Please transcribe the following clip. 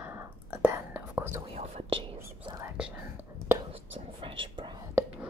Then, of course, we offer cheese selection, toasts and fresh bread.